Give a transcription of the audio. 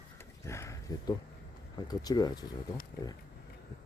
야, 이게 또 한 컷 찍어야죠, 저도. 예.